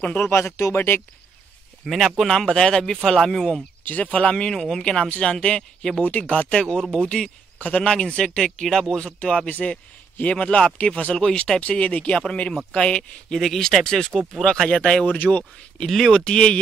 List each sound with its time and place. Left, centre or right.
0.3 s speech: left
0.7 s speech: left
1.9 s speech: centre
3.8 s speech: left
6.0 s speech: left; by 9.0 s centre
9.0 s speech: centre
11.6 s speech: left
13.4 s speech: centre
15.1 s speech: left
15.8 s speech: centre